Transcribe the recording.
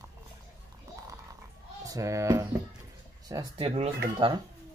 Saya setir dulu sebentar.